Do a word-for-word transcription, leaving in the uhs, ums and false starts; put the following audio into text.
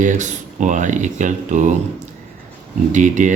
X Y equal to D.